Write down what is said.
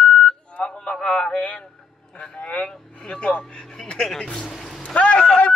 Ah, kumakain. Galing. Sige po. Ay, sakay.